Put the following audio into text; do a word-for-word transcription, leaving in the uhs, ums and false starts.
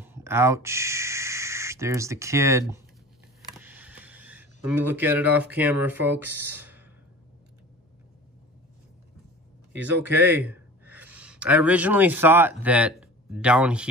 Ouch. There's the kid. Let me look at it off camera, folks. He's okay. I originally thought that down here,